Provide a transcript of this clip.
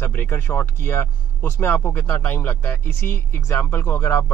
Breaker short किया, उसमें आपको कितना टाइम लगता है। इसी एग्जाम्पल को अगर आप